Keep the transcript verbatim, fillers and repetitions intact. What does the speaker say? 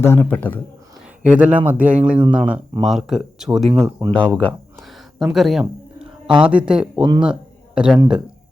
പ്രധാനപ്പെട്ടത്. ഏതെല്ലാം അധ്യായങ്ങളിൽ നിന്നാണ് മാർക്ക് ചോദ്യങ്ങൾ ഉണ്ടാവുക? നമുക്കറിയാം, ആദ്യത്തെ ഒന്ന് രണ്ട്.